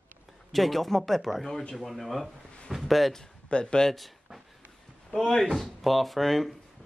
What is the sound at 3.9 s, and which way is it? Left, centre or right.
Speech, centre.